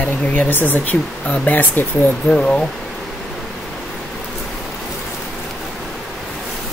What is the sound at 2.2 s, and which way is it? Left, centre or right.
Speech, centre.